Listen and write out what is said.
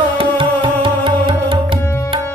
(no speech)